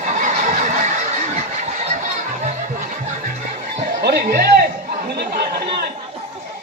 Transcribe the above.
अरे हे मला नाही.